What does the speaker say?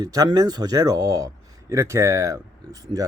잡면 소재로 이렇게 이제.